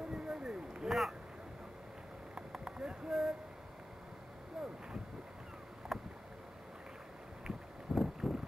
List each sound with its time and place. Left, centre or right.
0.1 s a sound: centre
0.8 s rowboat: centre
2.3 s a sound: centre
4.6 s boat: centre
5.9 s boat: centre
7.9 s vehicle: centre